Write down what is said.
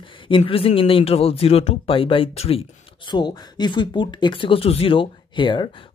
increasing in the interval 0 to pi by 3. So if we put x equals to 0 here,